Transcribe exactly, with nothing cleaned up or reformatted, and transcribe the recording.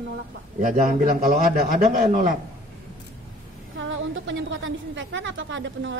Ya jangan bilang kalau ada, ada nggak yang nolak? Kalau untuk penyemprotan disinfektan apakah ada penolakan?